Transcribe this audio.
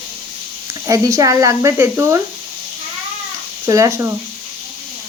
এদিকে আর লাগবে তেঁতুল? চলে আসো।